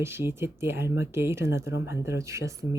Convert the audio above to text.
것이 제때에 알맞게 일어나도록 만들어 주셨습니다.